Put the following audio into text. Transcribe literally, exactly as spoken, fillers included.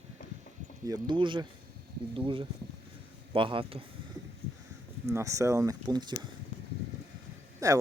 Є дуже і дуже багато населених пунктів.